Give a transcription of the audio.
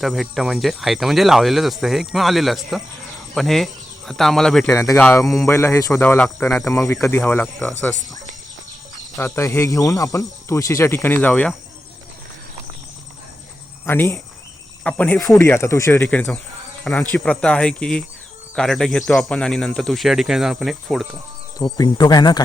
भेटतं म्हणजे आयतं म्हणजे लावलेलंच असतं हे किंवा आलेलं असतं, पण हे आता आम्हाला भेटले नाही तर मुंबईला हे शोधावं लागतं, नाही तर मग विकत घ्यावं लागतं, असं असतं. तर आता हे घेऊन आपण तुळशीच्या ठिकाणी जाऊया आणि आपण हे फोडूया आता तुळशीच्या ठिकाणी जाऊन. कारण आमची प्रथा आहे की कारटं घेतो आपण आणि नंतर तुळशीच्या ठिकाणी जाऊन आपण हे फोडतो. तो पिंटो काय ना.